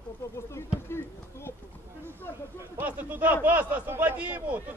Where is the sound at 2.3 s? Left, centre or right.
Left.